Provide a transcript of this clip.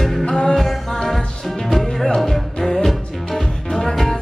얼마나 신비로웠는지 돌아가.